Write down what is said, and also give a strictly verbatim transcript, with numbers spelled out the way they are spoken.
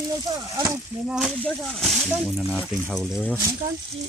Ano, may mahulog dyan sa Yung una nating howler.